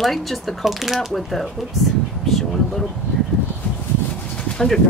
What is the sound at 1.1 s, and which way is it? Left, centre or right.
Speech, centre.